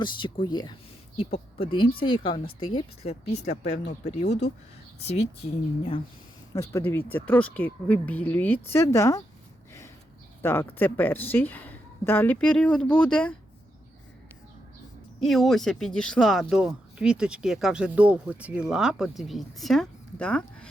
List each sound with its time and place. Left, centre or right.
0.0 s speech: centre
6.5 s a woman's voice: centre
10.4 s a woman's voice: centre
15.2 s speech: centre